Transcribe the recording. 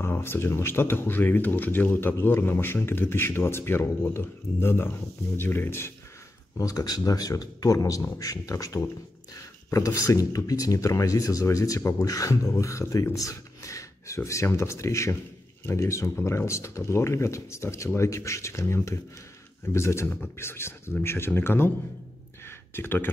А в Соединенных Штатах уже, я видел, уже делают обзор на машинки 2021 года. Да-да, вот не удивляйтесь. У нас, как всегда, все это тормозно очень. Так что вот, продавцы, не тупите, не тормозите, завозите побольше новых Hot Wheels. Все, всем до встречи. Надеюсь, вам понравился этот обзор, ребят. Ставьте лайки, пишите комменты. Обязательно подписывайтесь на этот замечательный канал. Тиктокер.